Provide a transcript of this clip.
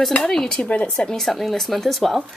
There's another YouTuber that sent me something this month as well.